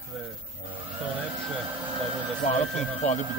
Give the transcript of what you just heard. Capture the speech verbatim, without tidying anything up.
Sve što lepše, da bude Hvala puno, hvala.